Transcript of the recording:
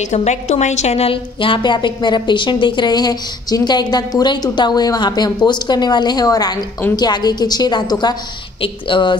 Welcome back to my channel. यहाँ पे आप एक मेरा पेशेंट देख रहे हैं जिनका एक दांत पूरा ही टूटा हुआ है। वहाँ पे हम पोस्ट करने वाले हैं और उनके आगे के 6 दांतों का एक।